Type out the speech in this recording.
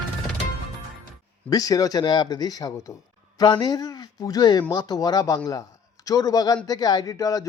বিশ্বের রচনায় আপনাদের স্বাগত। প্রাণের পুজোয় মাতোয়ারা বাংলা। চোরবাগান থেকে আইডিটোলা।